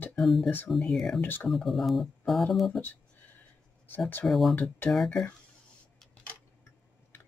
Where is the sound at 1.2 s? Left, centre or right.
Left.